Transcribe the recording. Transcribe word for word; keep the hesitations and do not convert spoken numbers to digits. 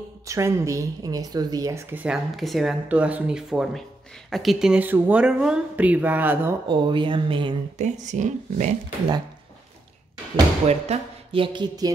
Trendy en estos días que, sean, que se vean todas uniformes. Aquí tiene su water room privado, obviamente, ¿sí? ¿Ven? La, la puerta. Y aquí tiene